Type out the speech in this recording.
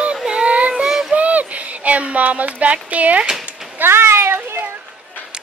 Another bed. And Mama's back there. Guys, I'm here.